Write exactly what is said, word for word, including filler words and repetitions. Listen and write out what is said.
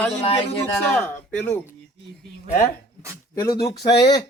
પેલું દુઃખ છે, પેલું. હે? પેલું દુઃખ છે એ.